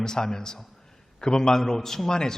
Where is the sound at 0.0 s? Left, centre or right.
Centre.